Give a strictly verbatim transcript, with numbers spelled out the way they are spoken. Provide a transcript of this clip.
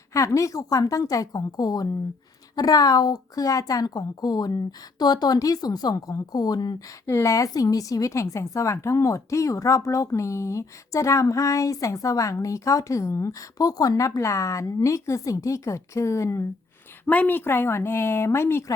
หากนี่คือความตั้งใจของคุณ เราคืออาจารย์ของคุณ ตัวตนที่สูงส่งของคุณ และสิ่งมีชีวิตแห่งแสงสว่างทั้งหมดที่อยู่รอบโลกนี้ จะทำให้แสงสว่างนี้เข้าถึงผู้คนนับล้าน นี่คือสิ่งที่เกิดขึ้น ไม่มีใครอ่อนแอ ไม่มีใคร